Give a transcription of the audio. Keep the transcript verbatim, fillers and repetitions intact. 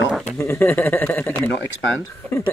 Could you not expand?